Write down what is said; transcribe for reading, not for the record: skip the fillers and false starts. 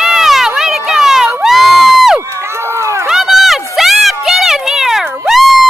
Yeah, way to go! Woo! Come on, Zach, get in here! Woo!